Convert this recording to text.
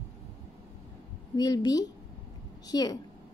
will be here.